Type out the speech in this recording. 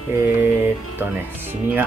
シミが。